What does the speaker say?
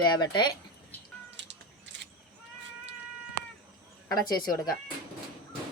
വേവട്ടെ. അടച്ചു വെച്ച് കൊടുക്കാം.